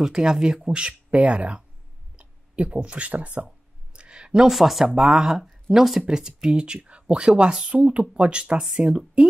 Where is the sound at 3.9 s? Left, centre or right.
Right.